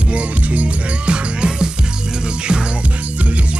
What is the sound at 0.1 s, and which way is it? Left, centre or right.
Music, right.